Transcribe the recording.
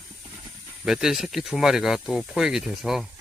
멧돼지 새끼 두 마리가 또 포획이 돼서.